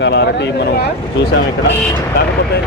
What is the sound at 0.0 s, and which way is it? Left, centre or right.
Speech, left.